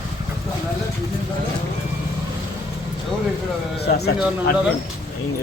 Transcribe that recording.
ఎవరు ఇక్కడ అడ్మిన్ ఎవరన్నా ఉన్నారా?